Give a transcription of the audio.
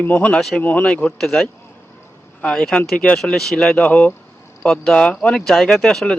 মোহনা, সেই মোহনায় ঘুরতে যায়। এখান থেকে আসলে শিলাইদহ, পদ্মা অনেক জায়গাতে আসলে।